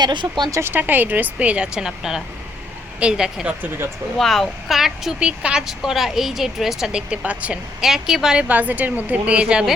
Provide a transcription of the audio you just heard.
1350 টাকা এই ড্রেস পেয়ে যাচ্ছেন আপনারা। এই দেখেন, কারচুপি কাজ করা। ওয়াও, কারচুপি কাজ করা এই যে ড্রেসটা দেখতে পাচ্ছেন, একেবারে বাজেটের মধ্যে পেয়ে যাবেন।